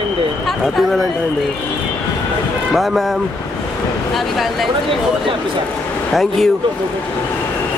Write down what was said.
Happy Valentine Day. Bye ma'am. Happy Valentine's Day to all. Thank you.